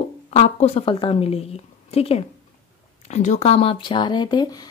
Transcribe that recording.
आपको सफलता मिलेगी, ठीक है। जो काम आप चाह रहे थे।